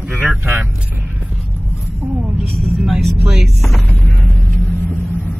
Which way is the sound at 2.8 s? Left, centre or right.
Centre.